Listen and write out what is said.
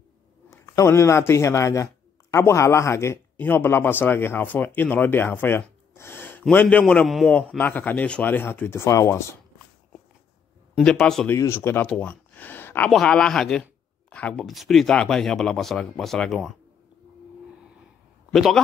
E nwere ndị na-ata ihe n'anya, agbaghala aha gị, ihe ọbụla gbasara gị ha afọ ịnọrọ dị ha afọ ya. Nwee ndị nwere mmụọ n'aka ka na-esogharị ha 24 hours. Ndị pastọ na-eyuzukwe that one. Agbaghala aha gị, ha spirit ahụ agba ihe ọbụla gbasara gị nwa. But ọ gaghị.